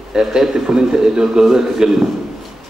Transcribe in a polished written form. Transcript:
Ee qaybta fulinta ee dowlad goboleedka Galmudug.